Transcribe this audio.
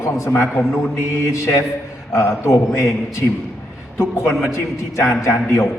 ข้องสมาคมนู่นนี่เชฟตัวผมเองชิม ทุกคนมาจิ้มที่จานจานเดียว